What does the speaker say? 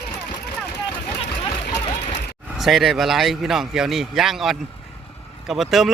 ใส่ได้บ่หลายพี่น้องเที่ยวนี้ย่างอ่อน ก็บ่เติม